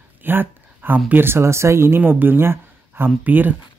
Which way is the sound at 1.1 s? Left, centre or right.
Right.